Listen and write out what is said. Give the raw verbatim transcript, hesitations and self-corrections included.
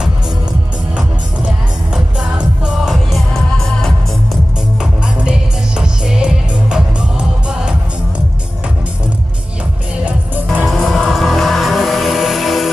Skęsti tamsoje, ateina šešėlių valdovas, jis privers mus.